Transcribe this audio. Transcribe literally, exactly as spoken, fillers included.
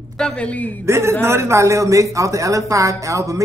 This is Noticed by Lil Mix off the L M five album.